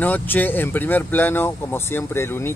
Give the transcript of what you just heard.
Noche en primer plano, como siempre, Lunita.